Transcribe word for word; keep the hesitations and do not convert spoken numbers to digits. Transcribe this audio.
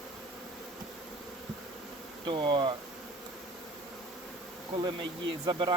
То коли ми її забираємо.